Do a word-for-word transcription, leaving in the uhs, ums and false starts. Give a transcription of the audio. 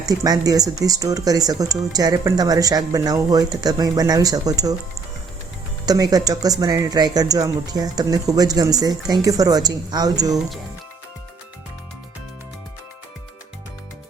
થી પાંચ દિવસ સુધી સ્ટોર કરી શકો છો. જ્યારે પણ તમારે શાક બનાવવું હોય તો તમે બનાવી શકો છો. તમે એકવાર ચોક્કસ બનાવીને ટ્રાય કરજો આ મુઠિયા, તમને ખૂબ જ ગમશે. Thank you for watching. આવજો.